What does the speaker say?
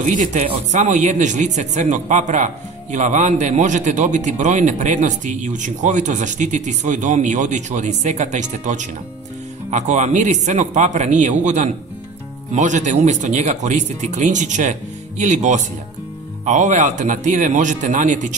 Vidite, od samo jedne žlice crnog papra i lavande možete dobiti brojne prednosti i učinkovito zaštititi svoj dom i odjeću od insekata i štetočina. Ako vam miris crnog papra nije ugodan, možete umjesto njega koristiti klinčiće ili bosiljak. A ove alternative možete nanijeti.